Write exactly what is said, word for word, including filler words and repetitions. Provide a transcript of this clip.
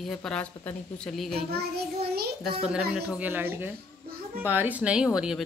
है, पर आज पता नहीं क्यों चली गई है। दस पंद्रह मिनट हो गया लाइट गए। बारिश नहीं हो रही है।